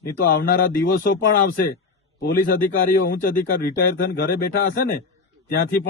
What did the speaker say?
નહીં તો આવનારા દિવસો પણ આવશે, પોલીસ અધિકારીઓ, ઉચ્ચ અધિકારી રિટાયર થઈને ઘરે બેઠા હશે ને ત્યાંથી.